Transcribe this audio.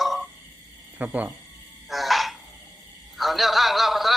ครับพ่อ เอาแนวทางลาวพัฒน